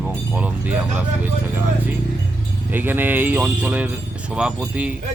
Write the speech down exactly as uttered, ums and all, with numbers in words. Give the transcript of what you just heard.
এবং কলম দিয়ে আমরা শুভেচ্ছা জানাচ্ছি। এইখানে এই অঞ্চলের সভাপতি।